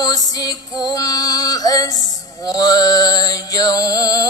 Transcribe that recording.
أنفسكم أزواجا.